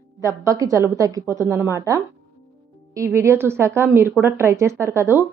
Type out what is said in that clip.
దెబ్బకి జలుబు తగ్గిపోతుందన్నమాట. ఈ వీడియో చూశాక మీరు కూడా ట్రై చేస్తారు కదా.